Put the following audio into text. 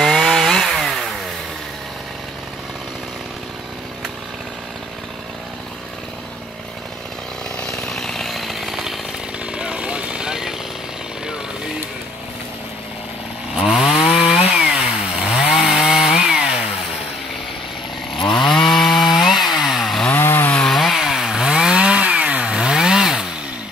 Yeah, 1 second. I gotta relieve it.